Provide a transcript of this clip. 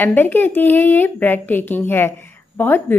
Amber कहती है ये ब्रेथ टेकिंग है, बहुत।